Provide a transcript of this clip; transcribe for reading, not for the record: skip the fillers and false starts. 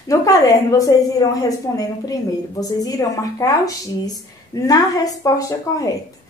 No caderno, vocês irão respondendo primeiro. Vocês irão marcar o X na resposta correta.